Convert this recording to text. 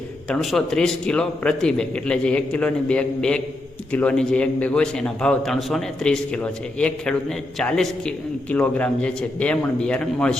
330 kilo પ્રતિ bag, એટલે જે 1 કિલોની બેગ, 2 કિલોની જે એક બેગ હોય છે એના ભાવ 330 કિલો છે. એક ખેડૂતને 40 કિલોગ્રામ જે છે 2 મણ બિયારણ મળશે.